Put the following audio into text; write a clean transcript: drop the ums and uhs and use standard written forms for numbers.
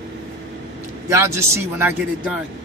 Y'all just see when I get it done.